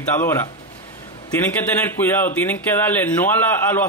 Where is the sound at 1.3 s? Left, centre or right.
Centre.